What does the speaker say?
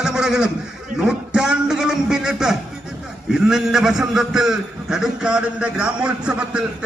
തലമുറകളും നൂറ്റാണ്ടുകളും പിന്നിട്ട് ഇന്നിന്റെ വസന്തത്തിൽ തടിക്കാടിന്റെ ഗ്രാമോത്സവത്തിൽ.